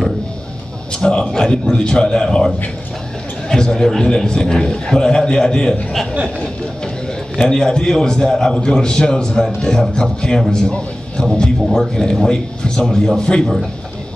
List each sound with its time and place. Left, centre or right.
0.9 s a man's voice: left
7.3 s a man's voice: left
11.6 s a man's voice: centre
11.9 s a man's voice: centre